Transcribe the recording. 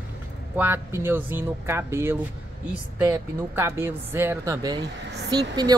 Quatro pneuzinhos no cabelo, step no cabelo zero também. Cinco pneus.